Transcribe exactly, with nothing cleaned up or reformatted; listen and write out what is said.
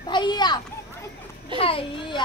भैया भैया।